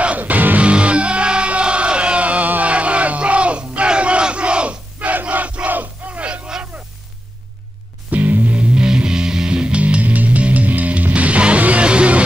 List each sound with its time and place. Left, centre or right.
0.0 s music: right
0.6 s music: right
5.3 s battle cry: right
8.1 s music: right
8.5 s music: right